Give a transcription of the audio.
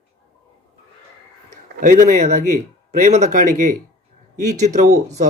ಐದನೆಯದಾಗಿ ಪ್ರೇಮದ ಕಾಣಿಕೆ. ಈ ಚಿತ್ರವು.